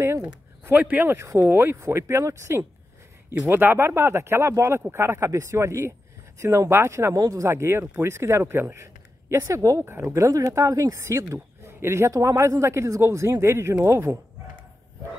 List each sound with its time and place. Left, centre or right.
0.0 s a sound: right
0.7 s speech: right
9.8 s speech: right
10.1 s speech: right